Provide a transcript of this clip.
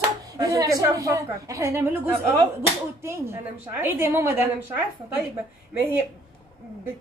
عشان كده مش عارفه أفكر. إحنا نعمل له جزء طب أهو. جزء والتاني. أنا مش عارفه. إيه ده يا ماما ده؟ أنا مش عارفه. طيب ما هي.